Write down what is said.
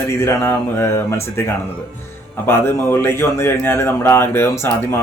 രീതിയിലാണ് ആ മത്സ്യത്തെ കാണുന്നത്. അപ്പോൾ അത് മുകളിലേക്ക് വന്നു കഴിഞ്ഞാൽ നമ്മുടെ ആഗ്രഹം സാധ്യമാകും.